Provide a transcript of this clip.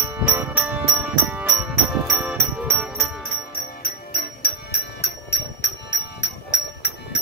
(no speech)